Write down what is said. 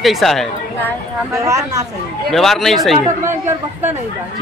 कैसा है? व्यवहार नहीं सही है।